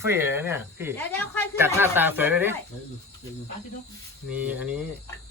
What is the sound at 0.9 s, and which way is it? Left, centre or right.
Speech, centre.